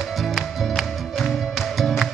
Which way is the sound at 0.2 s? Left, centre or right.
Centre.